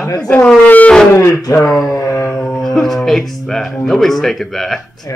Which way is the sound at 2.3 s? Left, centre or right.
Centre.